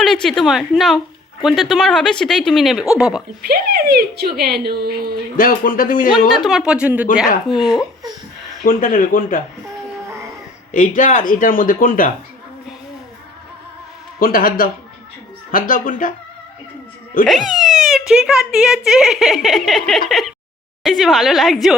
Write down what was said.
বলেছি তোমার, নাও কোনটা তোমার হবে সেটাই তুমি নেবে। ও বাবা, ফেলে দিচ্ছ কেন? দেখো কোনটা তুমি নেবে। কোনটা তোমার পছন্দ? কোনটা? দেখো। কোনটা নেবে? কোনটা? এইটা আর এটার মধ্যে কোনটা? কোনটা? হাত দাও, হাত দাও, কোনটা? ওইটা? এই ঠিক হাত দিয়েছে, বেশি ভালো লাগছে।